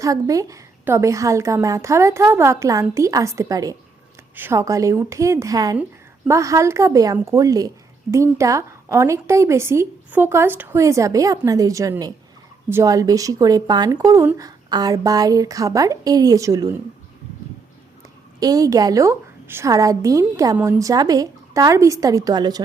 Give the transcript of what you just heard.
থাকবে, তবে হালকা মাথা ব্যথা বা ক্লান্তি আসতে পারে। সকালে উঠে ধ্যান বা হালকা ব্যায়াম করলে দিনটা অনেকটাই বেশি ফোকাসড হয়ে যাবে আপনাদের জন্যে। জল বেশি করে পান করুন আর বাইরের খাবার এড়িয়ে চলুন। এই গেল সারা দিন কেমন যাবে তার বিস্তারিত আলোচনা।